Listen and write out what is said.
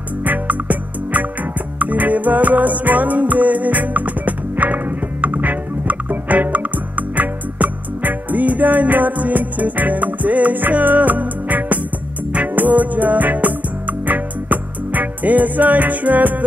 Deliver us one day. Lead I not into temptation, oh Jah, as I tread.